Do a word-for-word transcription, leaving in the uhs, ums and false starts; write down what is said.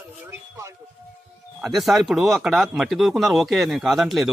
అదే సార్, ఇప్పుడు అక్కడ మట్టి దూకున్నారు, ఓకే, నేను కాదంటలేదు.